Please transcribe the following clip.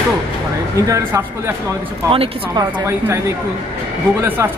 তো মানে ইন্টারনেটে সার্চ করলে আসলে অনেক কিছু পাওয়া যায়। অনেক কিছু পাওয়া যায়। সবাই চাইলে একটু গুগলে সার্চ।